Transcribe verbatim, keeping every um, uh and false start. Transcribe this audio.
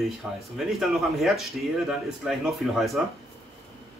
Heiß. Und wenn ich dann noch am Herd stehe, dann ist gleich noch viel heißer.